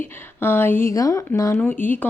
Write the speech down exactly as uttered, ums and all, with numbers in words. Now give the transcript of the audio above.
ಈಗ ನಾನು ಈ.